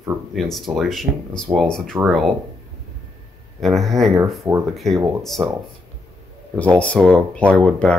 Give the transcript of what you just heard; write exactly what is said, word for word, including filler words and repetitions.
for the installation, as well as a drill and a hanger for the cable itself. There's also a plywood back.